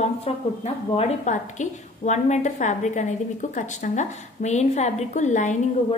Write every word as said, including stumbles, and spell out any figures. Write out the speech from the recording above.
Long frock కుట్టిన body పార్ట్కి one metre fabric అనేది మీకు ఖచ్చితంగా main fabric lining కూడా.